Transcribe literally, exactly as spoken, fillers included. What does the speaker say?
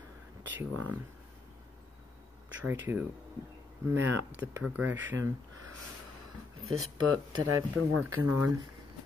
To um, try to map the progression of this book that I've been working on.